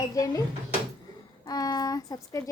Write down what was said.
Like చేయండి, subscribe.